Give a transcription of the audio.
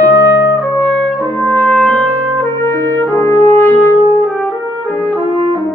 (no speech)